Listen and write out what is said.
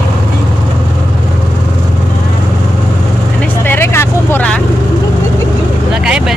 Ini setere kaku apa ora? Lah kae.